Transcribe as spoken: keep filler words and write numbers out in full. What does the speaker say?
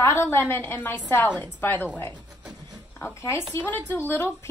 Lot of lemon in my salads, by the way. Okay, so you wanna do little